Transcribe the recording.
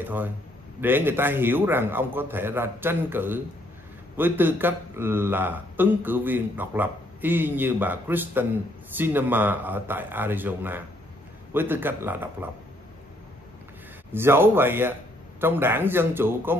Thôi, để người ta hiểu rằng ông có thể ra tranh cử với tư cách là ứng cử viên độc lập, y như bà Kyrsten Sinema ở tại Arizona với tư cách là độc lập. Dẫu vậy, trong đảng Dân Chủ có